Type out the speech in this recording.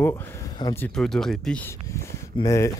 Un petit peu de répit, mais